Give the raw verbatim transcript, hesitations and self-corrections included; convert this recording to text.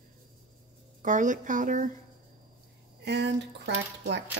garlic powder, and cracked black pepper.